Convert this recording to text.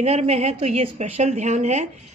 Beginner में है तो ये स्पेशल ध्यान है।